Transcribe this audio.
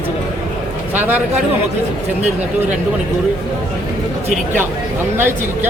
സാധാരണക്കാർ നമുക്ക് ചെന്നിരുന്നിട്ട് ഒരു 2 മണിക്കൂർ ചിരിക്കാം, നന്നായി ചിരിക്കാം.